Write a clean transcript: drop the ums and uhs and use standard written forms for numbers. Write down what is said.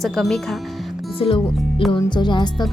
कमी खा. लोणचं जास्त.